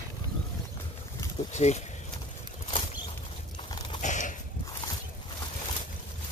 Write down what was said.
Oopsie.